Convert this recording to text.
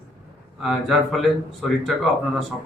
যার ফলে শরীরটাকেও আপনারা সকল।